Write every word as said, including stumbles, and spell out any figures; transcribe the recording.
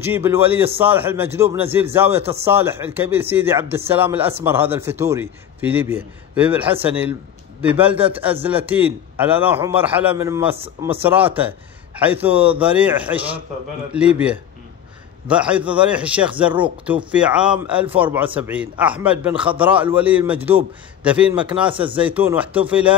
المجيب الولي الصالح المجذوب نزيل زاوية الصالح الكبير سيدي عبد السلام الأسمر، هذا الفتوري في ليبيا، الحسني ببلدة أزلتين على نحو مرحلة من مصراتة، حيث ضريح ليبيا، حيث ضريح الشيخ زروق، توفي عام ألف وأربعة وسبعين. أحمد بن خضراء الولي المجذوب دفين مكناسة الزيتون، واحتفل.